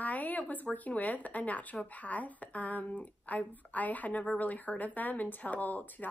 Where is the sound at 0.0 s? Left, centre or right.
Left.